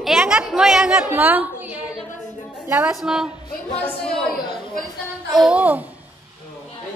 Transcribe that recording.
Iangat mo, iangat mo. Labas mo. Uy, mahal kaya yun. Palit na lang tayo. Oo.